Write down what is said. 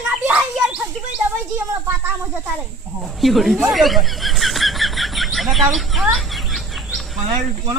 ના બી હાય યાર, ખજુભાઈ દબાઈ જી, હમણાં પાતાળમાં જતા રહી. અને કાળું હા. કોને?